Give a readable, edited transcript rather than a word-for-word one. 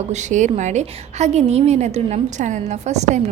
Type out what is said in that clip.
ಹಾಗೂ ಶೇರ್ ಮಾಡಿ. ಹಾಗೆ ನೀವೇನಾದರೂ ನಮ್ಮ ಚಾನಲ್ನ ಫಸ್ಟ್ ಟೈಮ್.